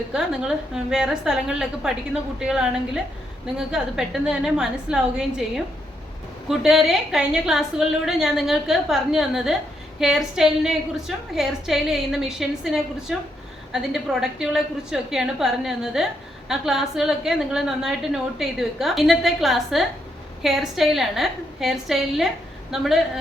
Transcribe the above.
വെക്കുക. നിങ്ങൾ വേറെ സ്ഥലങ്ങളിലൊക്കെ പഠിക്കുന്ന കുട്ടികളാണെങ്കിൽ നിങ്ങൾക്ക് അത് പെട്ടെന്ന് തന്നെ മനസ്സിലാവുകയും ചെയ്യും. കൂട്ടുകാരെ, കഴിഞ്ഞ ക്ലാസ്സുകളിലൂടെ ഞാൻ നിങ്ങൾക്ക് പറഞ്ഞു തന്നത് ഹെയർ സ്റ്റൈലിനെ കുറിച്ചും ഹെയർ സ്റ്റൈൽ ചെയ്യുന്ന മെഷീൻസിനെ കുറിച്ചും അതിന്റെ പ്രൊഡക്റ്റുകളെ കുറിച്ചും ഒക്കെയാണ് പറഞ്ഞു തന്നത്. ആ ക്ലാസ്സുകളൊക്കെ നിങ്ങൾ നന്നായിട്ട് നോട്ട് ചെയ്ത് വെക്കുക. ഇന്നത്തെ ക്ലാസ് ഹെയർ സ്റ്റൈലാണ്. ഹെയർ സ്റ്റൈലിൽ നമ്മൾ